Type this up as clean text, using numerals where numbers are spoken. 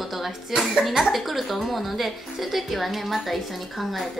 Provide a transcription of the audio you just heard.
ことが必要になってくると思うので、そういう時はね、また一緒に考えて。